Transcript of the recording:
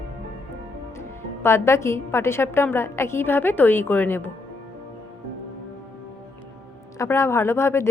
বাদবাকি পাটিসাপটা আমরা একইভাবে তৈরি করে নেব। আপনারা ভালোভাবে।